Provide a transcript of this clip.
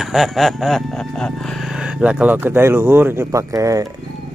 Nah, kalau kedai luhur ini pakai.